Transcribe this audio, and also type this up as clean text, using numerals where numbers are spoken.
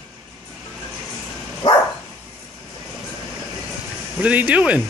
What are they doing?